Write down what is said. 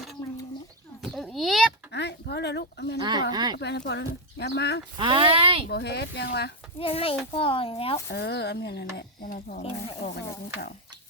อีก ไอ้พอแล้วลูกเอาแม่นะพ่อเอาไปนะพ่อแล้วยับมา ไอ้ บ่เฮ็ดยังวะ เรียนไม่พอแล้ว เออเอาแม่นั่นแหละจะมาพ่อมาพ่อก็จะกินข้าว